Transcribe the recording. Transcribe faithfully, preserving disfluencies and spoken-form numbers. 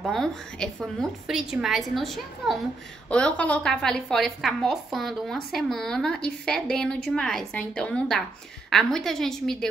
Bom? É, foi muito frio demais e não tinha como. Ou eu colocava ali fora e ia ficar mofando uma semana e fedendo demais, né? Então não dá. Há muita gente me deu.